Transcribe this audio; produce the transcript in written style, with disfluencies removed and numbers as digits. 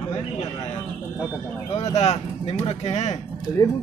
ओ दादा, नींबू रखे हैं?